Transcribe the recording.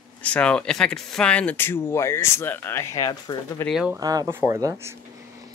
So if I could find the two wires that I had for the video before this.